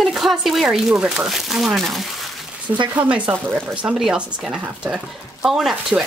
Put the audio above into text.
In a classy way, are you a ripper? I want to know. Since I called myself a ripper, somebody else is going to have to own up to it.